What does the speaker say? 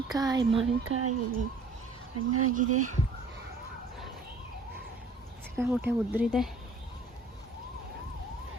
ಕಾಯಿ, ಮಾವಿನಕಾಯಿ ಹಣ್ಣಾಗಿದೆ, ಸಿಕ್ಕಾಪಟ್ಟೆ ಉದ್ರಿದೆ.